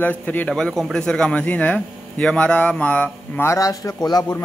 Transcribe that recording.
+3 double compressor का machine है। ये हमारा महाराष्ट्र कोल्हापुर में।